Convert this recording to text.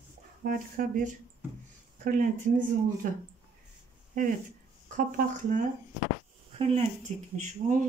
Harika bir kırlentimiz oldu. Evet, kapaklı kırlent dikmiş olduk.